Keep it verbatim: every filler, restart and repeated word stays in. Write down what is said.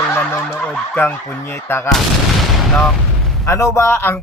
Nanonood kang punyeta ka. No? Ano ba ang